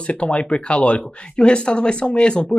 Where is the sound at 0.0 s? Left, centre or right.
Left.